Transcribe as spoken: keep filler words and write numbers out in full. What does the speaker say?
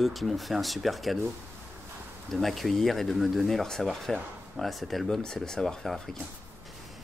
Eux qui m'ont fait un super cadeau de m'accueillir et de me donner leur savoir-faire. Voilà, cet album, c'est le savoir-faire africain.